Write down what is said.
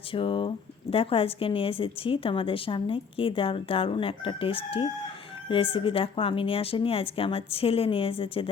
দেখো আজকে নিয়ে এসেছি তোমাদের সামনে কি দারুণ একটা টেস্টি রেসিপি। দেখো আমি নিয়ে আসিনি, আজকে আমার ছেলে নিয়ে এসেছে।